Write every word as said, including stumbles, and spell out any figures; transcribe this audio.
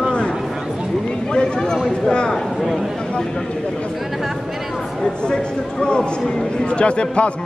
You need to get your points back. Two and a half minutes. It's six to twelve, Steve. You need to Just a pass.